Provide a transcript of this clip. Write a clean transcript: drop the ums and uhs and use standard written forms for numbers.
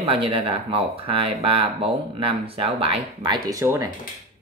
Bao nhiêu đây là 1 2 3 4 5 6 7, 7 chữ số này.